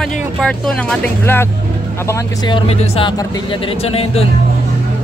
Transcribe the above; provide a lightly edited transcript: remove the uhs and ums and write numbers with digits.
Nyo yung part 2 ng ating vlog. Abangan ko si Yorme dun sa Kartilya. Diretso na yun dun.